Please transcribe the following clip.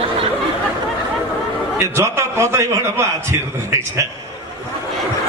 ए जताततैबाट पो हात छिर्दो रहेछ।